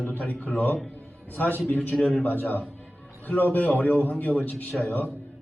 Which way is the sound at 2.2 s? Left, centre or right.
Left.